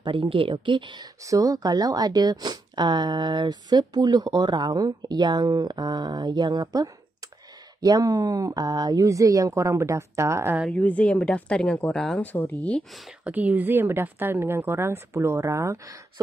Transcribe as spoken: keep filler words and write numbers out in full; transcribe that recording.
Ringgit. Okey. So kalau ada uh, sepuluh orang yang uh, yang apa? Yang uh, user yang korang berdaftar, uh, user yang berdaftar dengan korang, sorry. Okey, user yang berdaftar dengan korang sepuluh orang. So